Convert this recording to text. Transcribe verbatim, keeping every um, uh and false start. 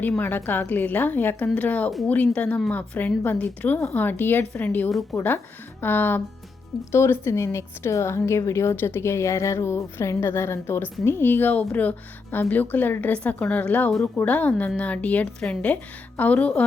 ಮಾಡೋಕ್ಕಾಗಲಿಲ್ಲ, ಯಾಕಂದ್ರೆ ಊರಿಂದ ನಮ್ಮ ಫ್ರೆಂಡ್ ಬಂದಿದ್ದರು, D Ed friend ಇವರು ಕೂಡ. ತೋರಿಸ್ತೀನಿ ನೆಕ್ಸ್ಟ್ ಹಾಗೆ ವಿಡಿಯೋ ಜೊತೆಗೆ ಯಾರ್ಯಾರು ಫ್ರೆಂಡ್ ಅದಾರಂತ ತೋರಿಸ್ತೀನಿ. ಈಗ ಒಬ್ಬರು blue colour dress ಹಾಕೊಂಡಾರಲ್ಲ, ಅವರು ಕೂಡ ನನ್ನ ಡಿ ಎಡ್ ಫ್ರೆಂಡೇ ಅವರು.